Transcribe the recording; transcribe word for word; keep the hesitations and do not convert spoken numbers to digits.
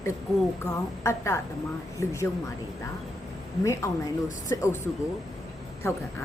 တကိုယ်ကောင်းအတ္တသမားလူယုတ်မာတွေသာမင်းအောင်လှိုင်တို့စစ်အုပ်စုကိုထောက်ခံ။